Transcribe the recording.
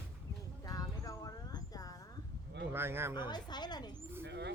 นี่จ่าไม่รอแล้วนะจ่านะ โอ้ลายงามเลย เอาไว้ใช้ละนี่